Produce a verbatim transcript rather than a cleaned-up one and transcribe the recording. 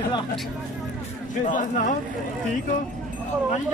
ठीक हो?